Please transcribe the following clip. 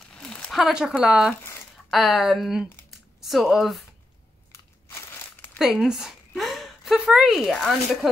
Pain au chocolat sort of things for free. And because